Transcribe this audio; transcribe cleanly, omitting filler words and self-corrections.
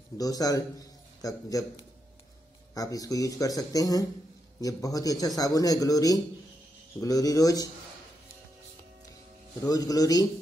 2 साल तक जब आप इसको यूज कर सकते हैं। ये बहुत ही अच्छा साबुन है, ग्लोरी रोज ग्लोरी।